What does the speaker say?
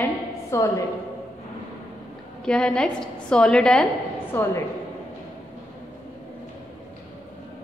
And solid. क्या है next? Solid and solid.